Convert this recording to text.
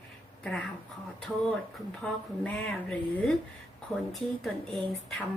กล่าวขอโทษคุณพ่อคุณแม่หรือคนที่ตนเองทำ